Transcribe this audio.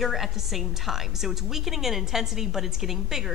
At the same time. So it's weakening in intensity, but it's getting bigger.